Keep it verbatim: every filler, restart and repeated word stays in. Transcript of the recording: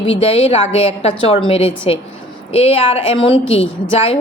বিদায়ী রাগে একটা চড় মেরেছে। এ আর এমন কি? যাই।